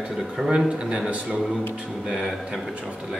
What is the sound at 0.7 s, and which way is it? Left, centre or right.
Speech, centre.